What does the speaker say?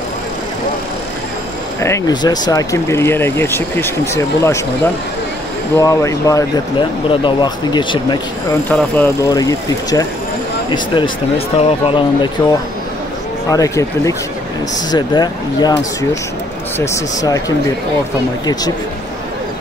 En güzel sakin bir yere geçip hiç kimseye bulaşmadan dua ve ibadetle burada vakti geçirmek. Ön taraflara doğru gittikçe ister istemez tavaf alanındaki o hareketlilik size de yansıyor. Sessiz sakin bir ortama geçip.